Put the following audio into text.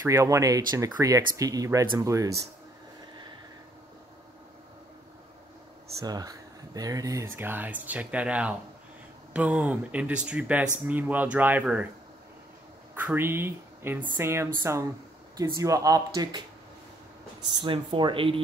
301H and the Cree XPE Reds and Blues. So there it is, guys. Check that out. Boom, industry best Meanwell driver. Cree and Samsung gives you an optic Slim 480